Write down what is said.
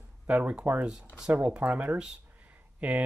That requires several parameters. And